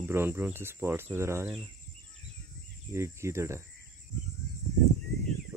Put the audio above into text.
Brown brown से spots नज़र आ रहे हैं ना, ये गीदड़ है।